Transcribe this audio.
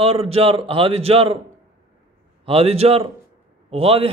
جر، هذه جر، هذه جر، وهذه.